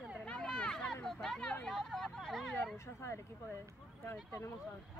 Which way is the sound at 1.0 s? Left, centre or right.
Centre.